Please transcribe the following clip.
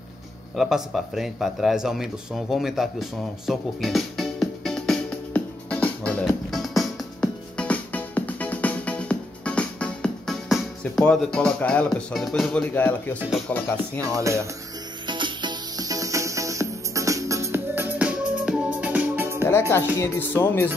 Ela passa para frente, para trás, aumenta o som. Vou aumentar aqui o som, só um pouquinho. Olha. Você pode colocar ela, pessoal. Depois eu vou ligar ela aqui. Você pode colocar assim, olha. Ela é caixinha de som mesmo.